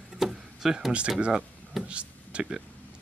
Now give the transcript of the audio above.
So yeah, I'm just take this out. Just take that.